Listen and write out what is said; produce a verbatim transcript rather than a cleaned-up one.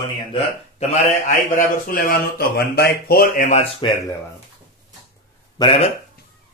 ની અંદર તમારે આઈ બરાબર શું લેવાનું? તો one by four M R square લેવાનું, બરાબર?